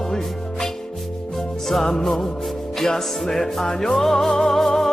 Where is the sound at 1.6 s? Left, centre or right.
Centre.